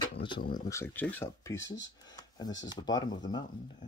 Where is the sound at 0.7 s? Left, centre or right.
Centre.